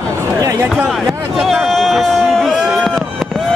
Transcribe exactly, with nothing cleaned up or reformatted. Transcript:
Не, я тебя, я тебя так, здесь заебись.